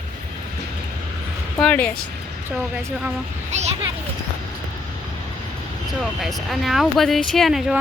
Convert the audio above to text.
પડે છે. જો ગાઈસ, આમાં જો ગાઈસ, અને આવું બધું છે. અને જો.